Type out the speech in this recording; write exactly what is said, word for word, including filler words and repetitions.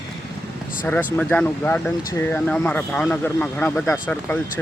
સરસ મજાનું ગાર્ડન છે અને અમારા ભાવનગરમાં ઘણા બધા સર્કલ છે.